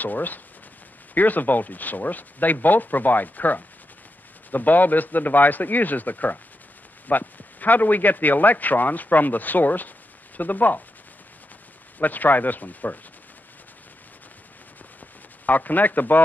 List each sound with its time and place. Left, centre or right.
0.0 s a man's voice: left
12.0 s speech: left
15.4 s speech: left